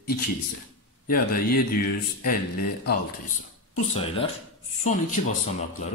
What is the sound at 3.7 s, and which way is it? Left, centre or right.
Speech, centre.